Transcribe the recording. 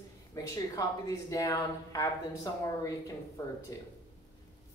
Make sure you copy these down, have them somewhere where you can refer to.